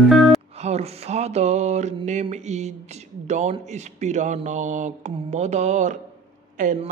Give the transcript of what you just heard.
Her father name is Don Spiranac, mother Anna.